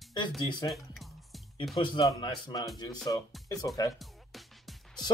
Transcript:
It's decent. It pushes out a nice amount of juice, so it's okay. So